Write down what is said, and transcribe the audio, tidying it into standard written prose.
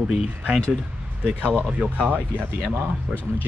Will be painted the color of your car if you have the MR, whereas on the